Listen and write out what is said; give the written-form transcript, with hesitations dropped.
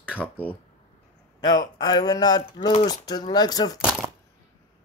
Couple. No, I will not lose to the likes of.